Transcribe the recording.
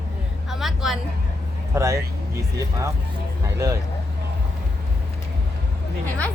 เอามาก่อน เท่าไหร20เอาหายเลย ให้มา